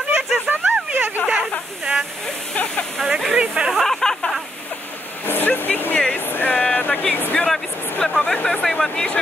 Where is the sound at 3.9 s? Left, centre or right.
Centre.